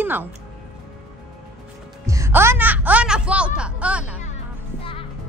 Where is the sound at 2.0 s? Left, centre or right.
Centre.